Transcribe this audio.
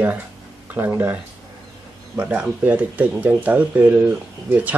ខ្លាំងដែរ។ បើដាក់អំពែតិចតិចអញ្ចឹងទៅពេលវាឆា។